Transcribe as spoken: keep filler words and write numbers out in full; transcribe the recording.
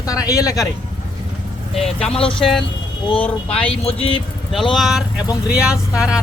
তারা এই এলাকারে জামাল হোসেন, ওর ভাই মজিব, দেলোয়ার এবং রিয়াজ, তারা।